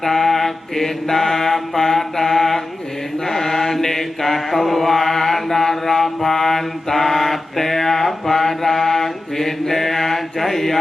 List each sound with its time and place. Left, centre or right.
0.0 s mantra: centre